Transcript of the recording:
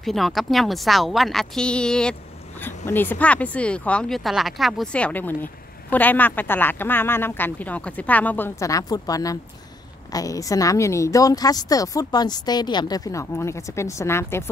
พี่น้องกับยามมื้อเช้าวันอาทิตย์ มื้อนี้สิพาไปซื้อของอยู่ตลาดคาบูเซลได้มื้อนี้ ผู้ใดมักไปตลาดก็มานำกันพี่น้อง ก็สิพามาเบิ่งสนามฟุตบอลนำ ไอ้สนามอยู่นี่ โดนคาสเตอร์ฟุตบอลสเตเดียมเด้อพี่น้อง มื้อนี้ก็จะเป็นสนามเตะฟุต